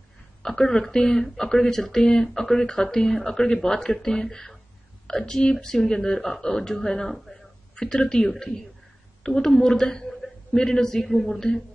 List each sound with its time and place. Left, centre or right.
0.4 s a woman's voice: centre